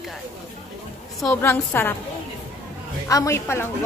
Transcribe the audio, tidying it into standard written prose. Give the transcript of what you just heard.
Sobrang sarap. Amoy pa lang.